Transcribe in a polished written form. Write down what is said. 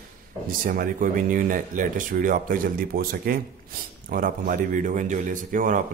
जिससे हमारी कोई भी new latest video आप तक जल्दी पहुंच सके और आप हमारी वीडियो को एंजॉय ले सके और आप।